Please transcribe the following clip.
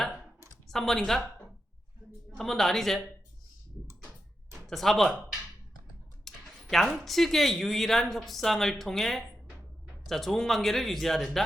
3번인가? 3번도 아니지? 자, 4번. 양측의 유일한 협상을 통해 자, 좋은 관계를 유지해야 된다.